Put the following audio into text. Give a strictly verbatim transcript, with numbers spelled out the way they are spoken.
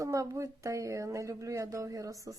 Мабуть, та й не люблю я довгі.